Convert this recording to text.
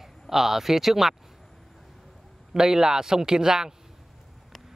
Ở phía trước mặt đây là sông Kiến Giang.